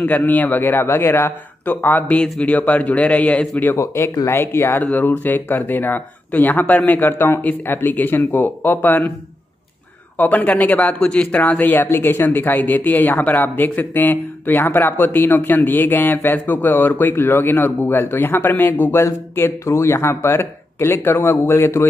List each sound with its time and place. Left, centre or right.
0.3 s speech: left
3.8 s speech: left
10.1 s speech: left